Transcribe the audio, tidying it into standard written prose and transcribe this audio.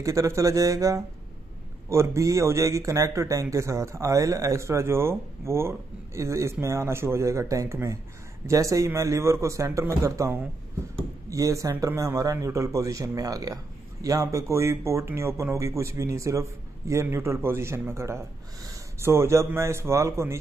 की तरफ चला जाएगा और बी हो जाएगी कनेक्ट टैंक के साथ। ऑयल एक्स्ट्रा जो वो इसमें आना शुरू हो जाएगा टैंक में। जैसे ही मैं लीवर को सेंटर में करता हूँ, ये सेंटर में हमारा न्यूट्रल पोजीशन में आ गया। यहाँ पे कोई पोर्ट नहीं ओपन होगी, कुछ भी नहीं, सिर्फ ये न्यूट्रल पोजीशन में खड़ा है। सो जब मैं इस वाल को नीचे